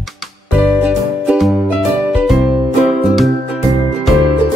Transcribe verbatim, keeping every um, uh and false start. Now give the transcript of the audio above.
(no speech)